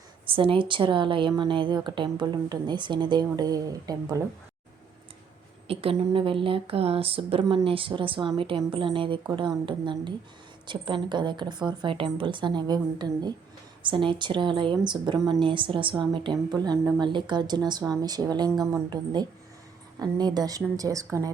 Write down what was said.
శనేశ్వరాలయం అనేది ఒక టెంపుల్ ఉంటుంది, శనిదేవుడి టెంపుల్. ఇక్కడ నుండి వెళ్ళాక సుబ్రహ్మణ్యేశ్వర స్వామి టెంపుల్ అనేది కూడా ఉంటుందండి. చెప్పాను కదా, ఇక్కడ 4-5 టెంపుల్స్ అనేవి ఉంటుంది. శనేశ్వరాలయం, సుబ్రహ్మణ్యేశ్వర స్వామి టెంపుల్ అండ్ మల్లికార్జున స్వామి శివలింగం ఉంటుంది. అన్నీ దర్శనం చేసుకుని.